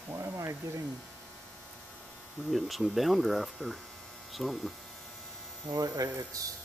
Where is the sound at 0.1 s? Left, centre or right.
Right.